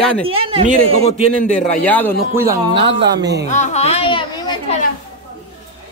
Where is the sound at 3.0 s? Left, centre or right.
Right.